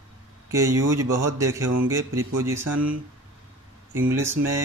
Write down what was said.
के यूज बहुत देखे होंगे। प्रीपोजिशन इंग्लिश में।